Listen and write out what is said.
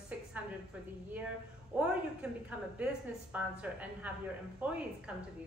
600 for the year, or you can become a business sponsor and have your employees come to these.